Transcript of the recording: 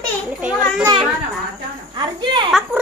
എന്റെ ഫേവറേറ്റ്.